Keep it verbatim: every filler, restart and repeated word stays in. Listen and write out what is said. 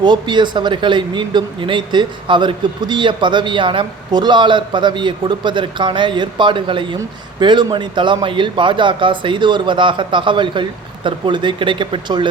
OPS அவர்களை மீண்டும் இணைத்து அவருக்கு புதிய பதவியான பொருளாளர் பதவியை கொடுப்பதற்கான ஏற்பாடுகளையும் வேலுமணி தலைமையில் பாஜக செய்து வருவதாக தகவல்கள் தற்பொழுது கிடைக்கப்பெற்றுள்ளது.